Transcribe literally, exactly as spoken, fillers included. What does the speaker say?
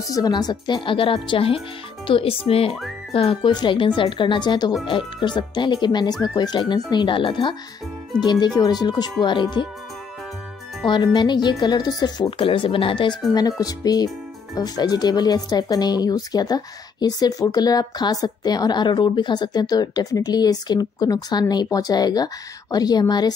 से बना सकते हैं। अगर आप चाहें तो इसमें कोई फ्रेगनेंस ऐड करना चाहें तो वो ऐड कर सकते हैं, लेकिन मैंने इसमें कोई फ्रेगनेंस नहीं डाला था। गेंदे की ओरिजिनल खुशबू आ रही थी। और मैंने ये कलर तो सिर्फ फूड कलर से बनाया था, इसमें मैंने कुछ भी वेजिटेबल या इस टाइप का नहीं यूज़ किया था। ये सिर्फ फूड कलर आप खा सकते हैं और अरारोट भी खा सकते हैं, तो डेफिनेटली ये स्किन को नुकसान नहीं पहुंचाएगा। और ये हमारे।